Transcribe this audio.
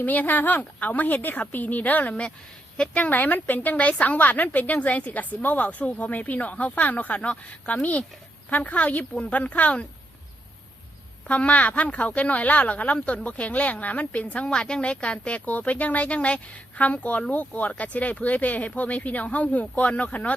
แม่ธนาธรเอามาเฮ็ดได้ค่ะปีนี้เด้อแล้วแม่เฮ็ดจังไดมันเป็นจังไดสังวาสมันเป็นจังไดสิก็สิมาเว้าสู่พ่อแม่พี่น้องเฮาฟังเนาะค่ะเนาะก็มีพันธุ์ข้าวญี่ปุ่นพันธุ์ข้าว พม่าพันธุ์เขาแก่น้อยลาวแล้วก็ลำต้นบ่แข็งแรงนะมันเป็นสังวาสจังไดการแตกโกเป็นจังไดจังไดคำกอดลูกกอดก็สิได้เผยแพร่ให้พ่อแม่พี่น้องเฮาฮู้ก่อนเนาะค่ะเนาะ